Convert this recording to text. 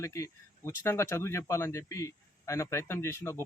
ఉచితంగా చదువు చెప్పాలని చెప్పి ఆయన ప్రయత్నం చేసిన.